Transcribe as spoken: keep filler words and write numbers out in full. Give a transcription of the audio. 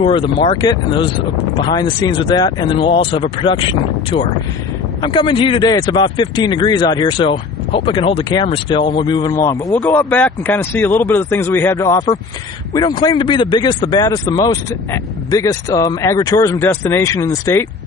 Tour of the market and those behind the scenes with that, and then we'll also have a production tour. I'm coming to you today. It's about fifteen degrees out here, so hope I can hold the camera still and we're moving along. But we'll go up back and kind of see a little bit of the things we have to offer. We don't claim to be the biggest, the baddest, the most biggest um, agritourism destination in the state.